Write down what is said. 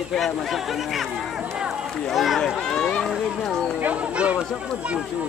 Masuk. Iya, iya. Masuk pun.